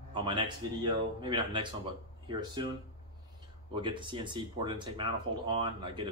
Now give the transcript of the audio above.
On my next video, maybe not the next one, but here soon, we'll get the CNC ported intake manifold on, and I get a